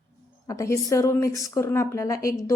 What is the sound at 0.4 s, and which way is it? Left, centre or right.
Speech, centre.